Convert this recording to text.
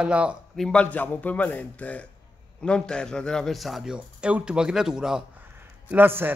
Rimbalziamo permanente non terra dell'avversario. E ultima creatura, la serra.